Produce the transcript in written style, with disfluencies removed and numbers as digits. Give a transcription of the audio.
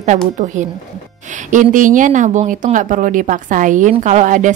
Kita butuhin. Intinya nabung itu nggak perlu dipaksain, kalau ada.